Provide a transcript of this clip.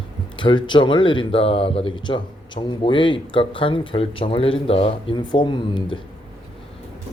결정을 내린다가 되겠죠. 정보에 입각한 결정을 내린다. informed.